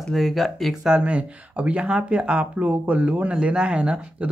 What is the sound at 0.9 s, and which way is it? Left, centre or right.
Speech, right.